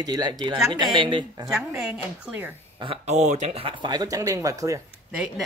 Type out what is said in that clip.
Chị làm cái trắng đen đi. Trắng đen and clear. À, ồ, trắng phải có trắng đen và clear. Để.